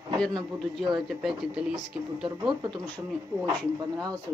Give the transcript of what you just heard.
Наверное, буду делать опять итальянский бутерброд, потому что мне очень понравился.